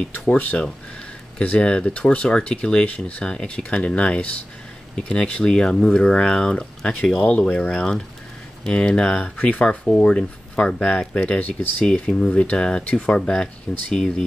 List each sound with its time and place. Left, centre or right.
0.3 s speech: left
7.2 s speech: left
7.4 s speech: left
12.1 s speech: centre
12.4 s speech: left